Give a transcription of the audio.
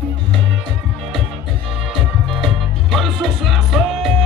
Olha o sucesso!